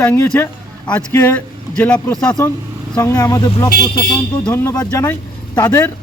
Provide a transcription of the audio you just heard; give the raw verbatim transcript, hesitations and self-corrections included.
টাঙিয়েছে। আজকে জেলা প্রশাসন সঙ্গে আমাদের ব্লক প্রশাসনকেও ধন্যবাদ জানাই তাদের।